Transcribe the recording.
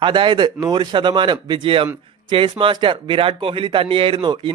അതായത് 100% വിജയം. Chase master Virat Kohli തന്നെയായിരുന്നു.